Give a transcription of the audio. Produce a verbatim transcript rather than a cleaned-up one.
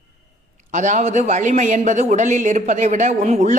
அதாவது வலிமை என்பது உடலில் இருப்பதை விட உன் உள்ள.